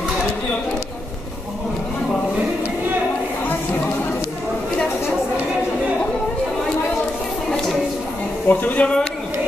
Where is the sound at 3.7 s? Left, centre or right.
Left.